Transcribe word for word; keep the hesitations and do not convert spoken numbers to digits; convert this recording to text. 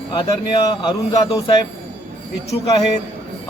आदरणीय अरुण जाधव साहेब इच्छुक आहेत.